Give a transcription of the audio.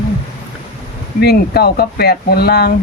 วิ่ง 9 กับ 8 บนล่าง